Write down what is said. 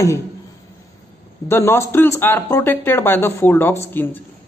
नाही. The nostrils are protected by the fold of skin.